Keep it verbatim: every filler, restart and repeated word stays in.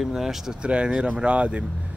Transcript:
Nešto, treniram, radim.